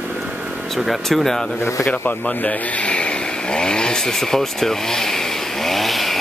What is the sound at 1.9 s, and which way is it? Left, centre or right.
Speech, left.